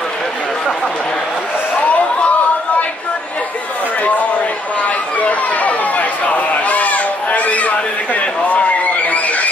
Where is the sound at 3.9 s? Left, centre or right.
Left.